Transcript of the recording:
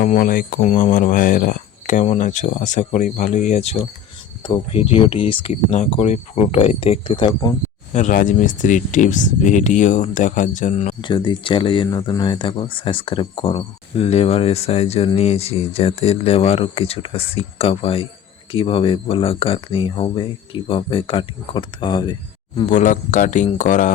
আসসালামু আলাইকুম আমার ভাইয়েরা, কেমন আছো? আশা করি ভালোই আছো। তো ভিডিওটি স্কিপ না করে পুরোটাই দেখতে থাকুন। রাজমিস্ত্রি টিপস ভিডিও দেখার জন্য যদি চ্যানেলে নতুন হয়ে থাকো, সাবস্ক্রাইব করো। লেবারের সাহায্য নিয়েছি যাতে লেবারও কিছুটা শিক্ষা পায় কিভাবে ব্লক গাঁথনি হবে, কিভাবে কাটিং করতে হবে। ব্লক কাটিং করা।